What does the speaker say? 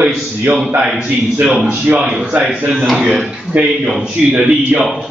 会使用殆尽，所以我们希望有再生能源可以永续的利用。